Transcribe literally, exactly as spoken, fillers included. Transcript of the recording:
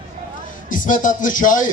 İsmet adlı şair.